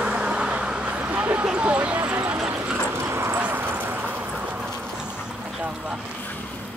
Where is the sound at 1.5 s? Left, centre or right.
Centre.